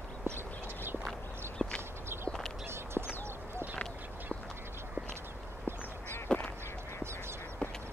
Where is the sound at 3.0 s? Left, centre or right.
Centre.